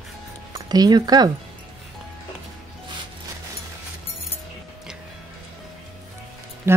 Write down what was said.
There you go. Now